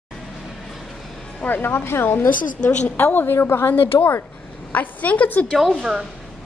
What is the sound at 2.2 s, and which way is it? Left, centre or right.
Speech, left.